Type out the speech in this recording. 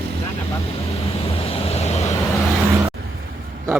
ના ના, પાકું. તો.